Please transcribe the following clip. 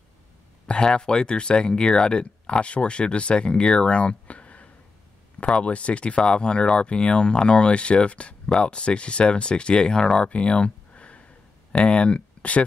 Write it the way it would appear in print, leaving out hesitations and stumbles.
Halfway through second gear, I short shifted second gear around probably 6,500 RPM. I normally shift about 67, 6,800 RPM, and